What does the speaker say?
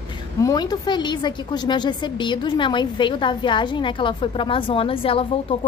Muito feliz aqui com os meus recebidos. Minha mãe veio da viagem, né, que ela foi pro Amazonas e ela voltou com